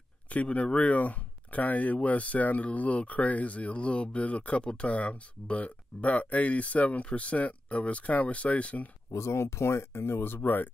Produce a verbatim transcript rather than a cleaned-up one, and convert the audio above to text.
Keeping it real, Kanye West sounded a little crazy a little bit a couple times, but about eighty-seven percent of his conversation was on point and it was right.